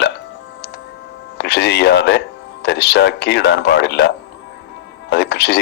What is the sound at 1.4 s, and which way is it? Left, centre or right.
Speech, left.